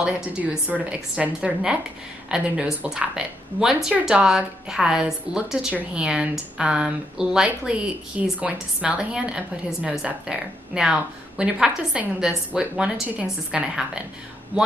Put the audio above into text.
All they have to do is sort of extend their neck and their nose will tap it. Once your dog has looked at your hand, likely he's going to smell the hand and put his nose up there. Now, when you're practicing this, one of two things is going to happen.